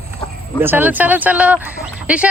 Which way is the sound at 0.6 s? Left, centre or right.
Centre.